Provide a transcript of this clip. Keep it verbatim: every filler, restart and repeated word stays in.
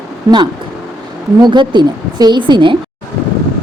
നാക്ക്. മുഖത്തിന്, ഫേസിന്.